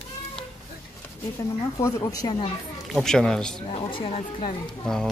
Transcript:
Это nima? Hozir общий анализ. Общий анализ. Да, общий анализ крови.